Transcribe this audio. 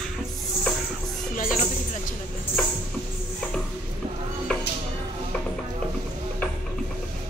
खुला जगह पे कितना अच्छा लग रहा है।